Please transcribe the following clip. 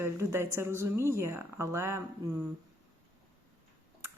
Людей це розуміє, але.